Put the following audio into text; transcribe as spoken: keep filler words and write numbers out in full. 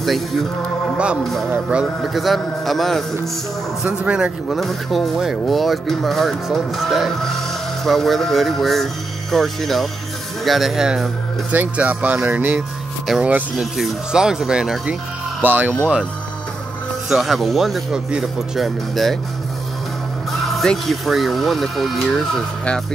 Thank you from the bottom of my heart, brother. Because I'm, I'm honestly, Sons of Anarchy will never go away. It will always be my heart and soul to stay. That's why I wear the hoodie, where, of course, you know, you gotta have the tank top on underneath. And we're listening to Songs of Anarchy, Volume one. So have a wonderful, beautiful, charming day. Thank you for your wonderful years of happy.